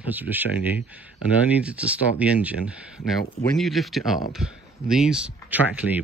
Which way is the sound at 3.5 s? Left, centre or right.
Centre.